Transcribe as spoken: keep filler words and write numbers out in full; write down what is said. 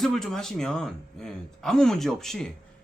연습을 좀 하시면 예, 아무 문제 없이.